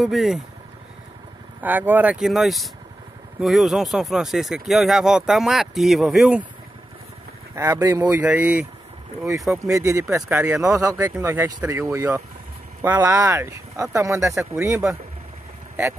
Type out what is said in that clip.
YouTube. Agora aqui nós no Riozão São Francisco aqui, ó, já voltamos ativa, viu? Abrimos hoje aí. Hoje foi o primeiro dia de pescaria nossa, olha o que é que nós já estreou aí, ó. Com a laje. Olha o tamanho dessa curimba. É.